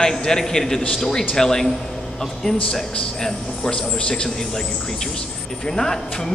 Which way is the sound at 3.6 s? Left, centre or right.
Centre.